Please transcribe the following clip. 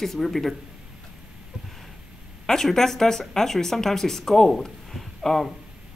This will be the actually that's actually sometimes it's gold.